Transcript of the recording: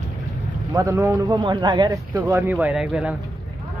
म त नुहाउनु पो मन लाग्यो यस्तो गर्मी भइरहेको बेलामा।